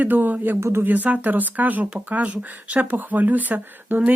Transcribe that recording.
Відео, як буду в'язати, розкажу, покажу, ще похвалюся. Ну,